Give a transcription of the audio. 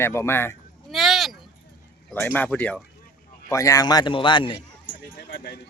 ม่บ่มา นั่น ลอยมาผู้เดียวพอยางมาแต่เมื่อวานนี่ อันนี้ใช้บ้านใดนี่